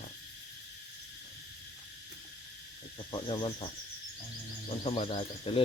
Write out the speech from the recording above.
เฉพาะยามวันพระ วันธรรมดาก็เจริญ